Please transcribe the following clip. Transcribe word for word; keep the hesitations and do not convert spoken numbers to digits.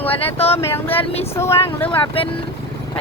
ว่าในโตแม่น้องเดือนมีส่วงหรือว่าเป็น